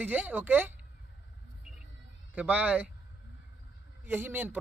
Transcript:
लीजिए। Okay, bye. यही main.